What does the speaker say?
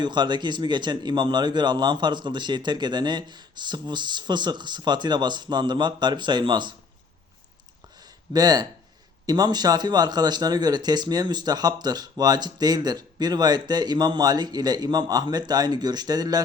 Yukarıdaki ismi geçen imamlara göre Allah'ın farz kıldığı şeyi terk edeni fısık sıfatıyla vasıflandırmak garip sayılmaz. B. İmam Şafii ve arkadaşlarına göre tesmiye müstehaptır, vacip değildir. Bir rivayette İmam Malik ile İmam Ahmet de aynı görüştedirler.